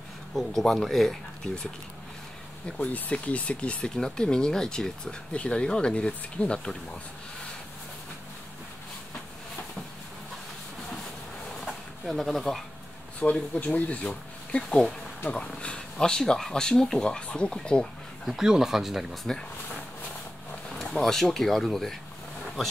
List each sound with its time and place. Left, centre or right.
0.4 s speech: centre
2.8 s speech: left
3.8 s speech: centre
11.6 s a sound: centre
13.2 s speech: left
14.0 s speech: centre
18.2 s speech: centre
20.7 s speech: centre